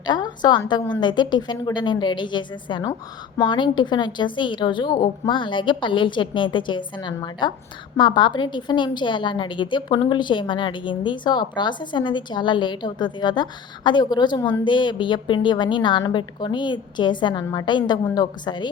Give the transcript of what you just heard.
So అంతకుముందు అయితే tiffin కూడా నేను రెడీ చేసేసాను. మార్నింగ్ టిఫిన్ వచ్చేసి ఈరోజు ఉప్మా అలాగే పల్లీల చట్నీ అయితే చేశాను అనమాట. మా పాపని టిఫిన్ ఏం చేయాలని అడిగితే పునుగులు చేయమని అడిగింది. సో ఆ ప్రాసెస్ అనేది చాలా లేట్ అవుతుంది కదా, అది ఒకరోజు ముందే బియ్యం పిండి ఇవన్నీ నానబెట్టుకొని చేశాను అనమాట ఇంతకుముందు ఒకసారి.